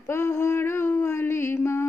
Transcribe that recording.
पहाड़ों वाली माँ।